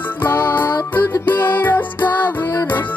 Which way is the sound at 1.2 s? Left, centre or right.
Left.